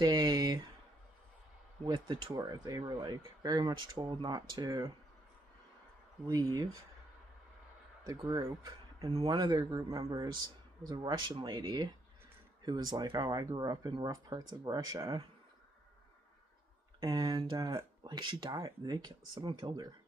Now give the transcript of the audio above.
Stay with the tour. They were like very much told not to leave the group. And one of their group members was a Russian lady who was like, oh, I grew up in rough parts of Russia. And like she died. Someone killed her.